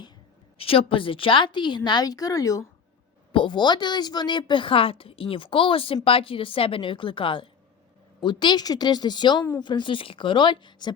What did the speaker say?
Щоб позичати їх навіть королю. Поводились вони пихато і ні в кого симпатії до себе не викликали. У 1307 французький король.